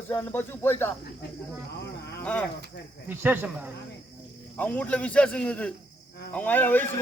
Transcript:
அந்த பஸ்ஸுக்கு போயிட்டான். விசேஷமா? அவங்க வீட்டுல விசேஷங்குது. அவங்க ஆயா வயசுக்கு.